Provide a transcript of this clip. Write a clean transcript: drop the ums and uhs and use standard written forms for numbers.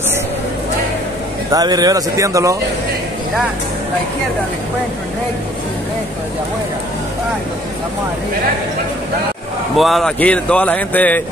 David Rivera asistiéndolo. Mirá, la izquierda le encuentro el recto, sí, recto, desde afuera. Ay, lo estamos arriba. Bueno, aquí toda la gente.